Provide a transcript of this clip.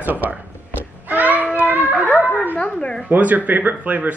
So far? I don't remember. What was your favorite flavor?